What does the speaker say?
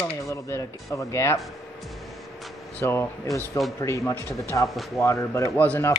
Only a little bit of a gap, so it was filled pretty much to the top with water, but it was enough.